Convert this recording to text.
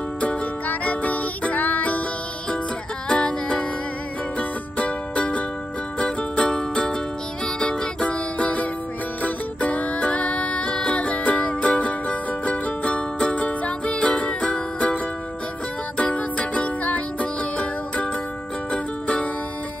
You gotta be kind to others, even if they're different colors. Don't be rude if you want people to be kind to you.